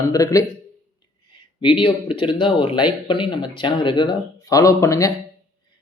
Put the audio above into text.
நண்பர்களே, வீடியோ பிடிச்சிருந்தா ஒரு லைக் பண்ணி நம்ம சேனல் ரெகுலராக ஃபாலோ பண்ணுங்கள்.